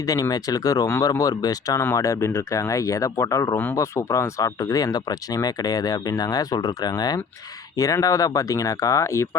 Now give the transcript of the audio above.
தண்ணி மேய்ச்சலுக்கு ரொம்ப ரொம்ப ஒரு பெஸ்ட்டான மாடு அப்படின்னு இருக்காங்க. எதை போட்டாலும் ரொம்ப சூப்பராக வந்து சாப்பிட்டுக்குது, எந்த பிரச்சனையுமே கிடையாது அப்படின்னு தாங்க சொல்லிருக்கிறாங்க. இரண்டாவதாக பார்த்தீங்கன்னாக்கா இப்போ.